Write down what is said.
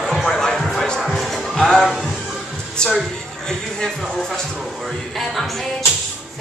Got bright light in your face now. So, are you here for the whole festival, or are you? I'm here just